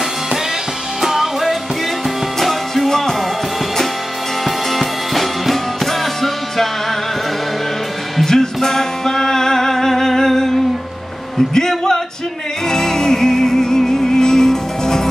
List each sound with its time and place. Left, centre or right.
1.0 s music: centre
2.4 s music: centre
4.5 s music: centre
8.2 s music: centre